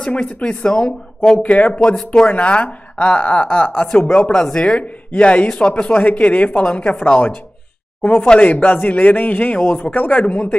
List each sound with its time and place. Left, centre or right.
0.0 s speech: centre
1.4 s speech: left
4.3 s speech: centre